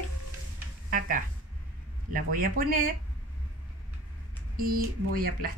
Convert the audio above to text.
Acá la voy a poner y voy a aplastar.